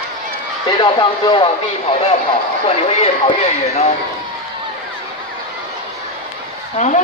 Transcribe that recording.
接到棒之后往第一跑道跑，不然你会越跑越远哦。